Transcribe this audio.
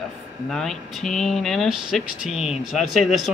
A 19 and a 16. So I'd say this